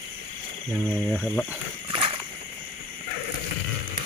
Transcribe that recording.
ยังไงนะครับเนาะ